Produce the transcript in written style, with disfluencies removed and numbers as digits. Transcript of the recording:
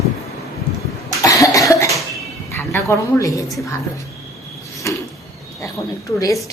ঠান্ডা গরমও লেগেছে ভালোই। এখন একটু রেস্ট।